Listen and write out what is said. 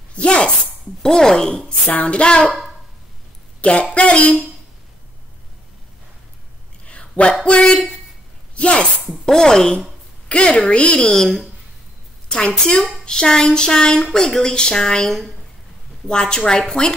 Yes, boy. Sound it out. Get ready. What word? Yes, boy. Good reading. Time to shine, shine, wiggly shine. Watch where I point.